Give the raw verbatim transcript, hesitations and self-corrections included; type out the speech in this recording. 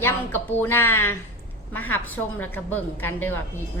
ยำกระปูนา มาหับชมแล้วก็เบิ่งกันเด้อว่าพี่.